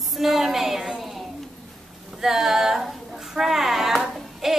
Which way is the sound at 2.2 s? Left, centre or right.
Centre.